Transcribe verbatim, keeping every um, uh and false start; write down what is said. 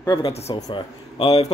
Where have I got to so far? I've got